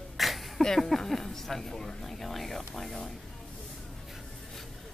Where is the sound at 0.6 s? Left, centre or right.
Centre.